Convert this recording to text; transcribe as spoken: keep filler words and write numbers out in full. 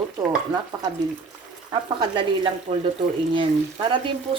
Luto, napakabil, napakadali lang po lutuin yan. Para din po.